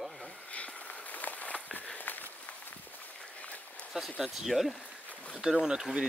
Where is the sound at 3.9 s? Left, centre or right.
Centre.